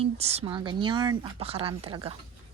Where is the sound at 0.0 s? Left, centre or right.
Right.